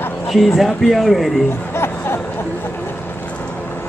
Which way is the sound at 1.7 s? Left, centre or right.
Left.